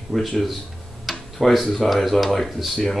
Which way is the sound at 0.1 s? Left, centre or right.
Centre.